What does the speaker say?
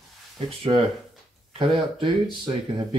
Extra cutout dudes so you can have big